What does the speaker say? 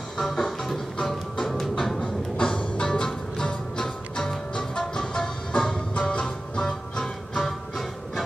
(no speech)